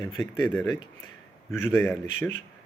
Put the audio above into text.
Enfekte ederek vücuda yerleşir.